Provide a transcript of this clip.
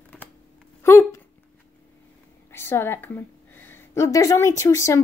Hoop! I saw that coming. Look, there's only two symbols.